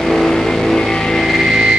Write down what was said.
(no speech)